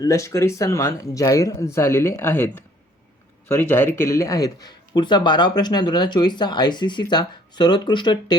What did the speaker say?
लष्करी सन्मान जाहीर झालेले आहेत, सॉरी, जाहीर केलेले आहेत. पुढचा 12वा प्रश्न आहे, 2024चा ICCचा सर्वोत्कृष्ट.